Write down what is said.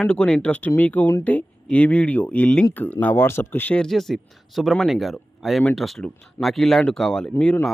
land కొనే interest మీకు ఉంటే ఈ వీడియో, ఈ లింక్ నా వాట్సాప్కి షేర్ చేసి, సుబ్రహ్మణ్యం గారు I'm interested, నాకు ఈ ల్యాండ్ కావాలి, మీరు నా